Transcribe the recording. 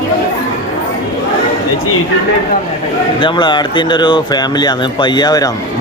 ഇത് നമ്മൾ ആടത്തിന്റെ ഒരു ഫാമിലിയാണ്, പയ്യാവരാണ്.